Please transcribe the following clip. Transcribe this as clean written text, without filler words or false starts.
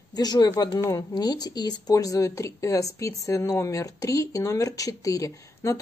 Вяжу я в одну нить и использую спицы номер 3 и номер 4. На